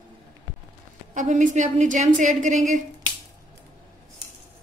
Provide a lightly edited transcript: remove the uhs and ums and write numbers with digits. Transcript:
अब हम इसमें अपनी जैम्स ऐड करेंगे।